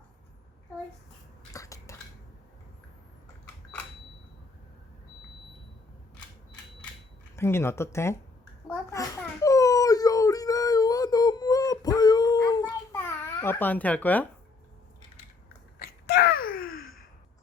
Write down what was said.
가겠다. 펭귄 어떻대? 뭐 봐봐. 열이 나요. 너무 아파요. 아빠한테 할 거야?